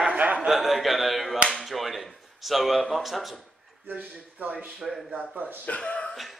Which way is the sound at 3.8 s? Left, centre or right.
Right.